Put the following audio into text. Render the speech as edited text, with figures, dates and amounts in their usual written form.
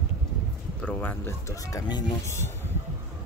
Probando estos caminos.